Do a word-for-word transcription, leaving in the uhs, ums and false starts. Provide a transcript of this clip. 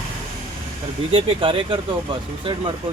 Sir, B J P ಕಾರ್ಯಕರ್ತ ಒಬ್ಬ suicide ಮಾಡ್ಕೊಂಡು.